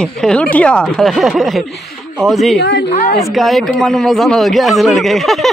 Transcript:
उठिया। और जी इसका एक मन वजन हो गया इस लड़के का।